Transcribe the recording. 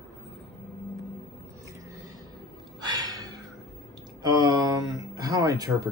How I interpret